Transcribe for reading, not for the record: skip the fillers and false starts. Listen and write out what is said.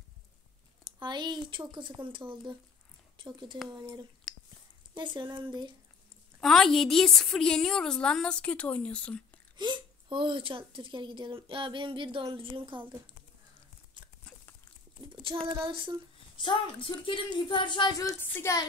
Ay, çok sıkıntı oldu. Çok kötü oynuyorum. Neyse, önemli değil. Aha, 7'ye 0 yeniyoruz lan, nasıl kötü oynuyorsun? Oh, Türkiye'ye gidiyorum. Ya benim bir dondurucum kaldı. Çağlar alırsın. Şu an Türkiye'nin hiper şarj ultisi geldi.